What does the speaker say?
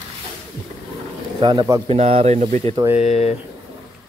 Sana pag pina-renovate ito eh.